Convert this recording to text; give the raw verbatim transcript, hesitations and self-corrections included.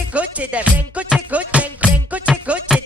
Gucci, de ven, Gucci, Gucci, ven, Gucci, Gucci.